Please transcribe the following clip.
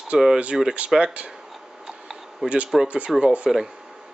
As you would expect, we just broke the through-hull fitting.